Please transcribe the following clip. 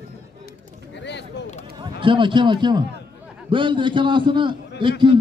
Kema, kema, kema. Bo'ldi, ikkalasini 200.